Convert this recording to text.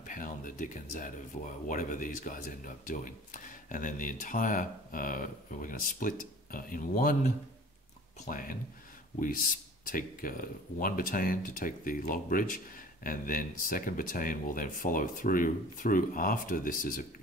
Pound the dickens out of whatever these guys end up doing. And then the entire, we're going to split in one plan. We take one battalion to take the log bridge, and then second battalion will then follow through after this is